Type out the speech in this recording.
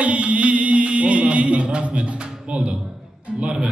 Болду, рахмет, болду. Булар.